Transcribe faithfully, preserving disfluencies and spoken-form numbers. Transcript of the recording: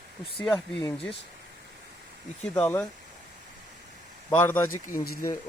Bu siyah bir incir. İki dalı bardacık inciri.